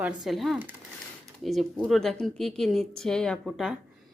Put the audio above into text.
Parcel. হ্যাঁ, এই যে পুরো দেখেন কি কি নিচ্ছে এই আপুটা।